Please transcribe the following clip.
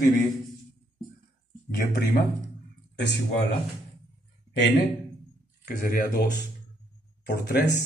Escribir y' es igual a n, que sería 2 por 3.